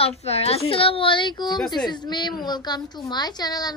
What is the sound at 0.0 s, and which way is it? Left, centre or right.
A woman's voice, left.